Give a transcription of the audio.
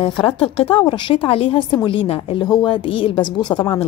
فردت القطع ورشيت عليها سيمولينا اللي هو دقيق البسبوسه طبعا.